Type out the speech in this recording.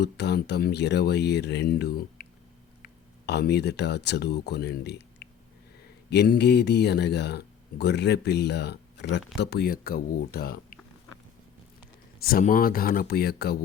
వృత్తాంతం 22 ఆ మీదట చదువుకొనండి. ఏన్గెదీ అనగా గొర్రెపిల్ల రక్తపు యొక్క ఊట, సమాధానపు యొక్క.